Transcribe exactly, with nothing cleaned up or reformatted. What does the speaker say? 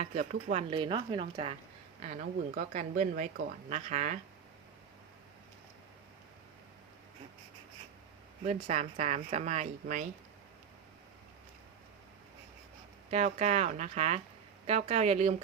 เกือบทุกวันเลยเนาะพี่น้องจ๋าอ่าน้องหวึงก็กันเบิ้ลไว้ก่อนนะคะ เบิ้ลสามสามจะมาอีกไหม เก้าเก้านะคะเก้าเก้าอย่าลืม